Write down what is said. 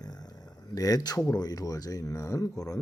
네 촉으로 이루어져 있는 그런.